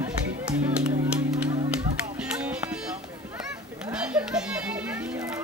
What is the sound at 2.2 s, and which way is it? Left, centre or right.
Music, centre.